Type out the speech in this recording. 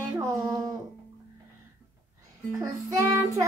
Home. 'Cause Santa.